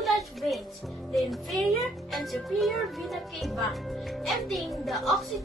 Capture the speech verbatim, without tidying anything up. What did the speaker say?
Large veins, the inferior and superior vena cava, emptying the oxygen.